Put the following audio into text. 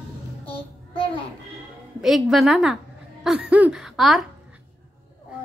एक बनाना. एक बनाना और?